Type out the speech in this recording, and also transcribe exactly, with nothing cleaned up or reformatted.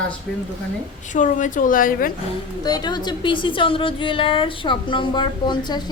আসবেন দোকানে। শোরুমে চলে আসবেন। তো এটা হচ্ছে পিসি চন্দ্র jeweller, shop number পঞ্চাশ।